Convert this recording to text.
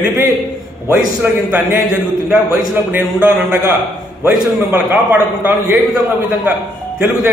తెలిపి వయసులకు ఇంత అన్యాయం జరుగుతుందా, వయసులకు నేను ఉండానండగా వయసులు మిమ్మల్ని కాపాడుకుంటాను, ఏ విధంగా తెలుగుదేశం.